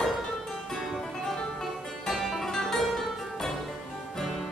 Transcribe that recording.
(no speech)